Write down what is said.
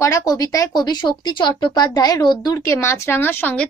করা কবিতায় কবি শক্তি চট্টোপাধ্যায় রোদ্দুরকে মাছরাঙার সঙ্গে।